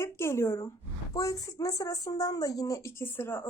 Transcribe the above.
Geliyorum. Bu eksiltme sırasından da yine 2 sıra.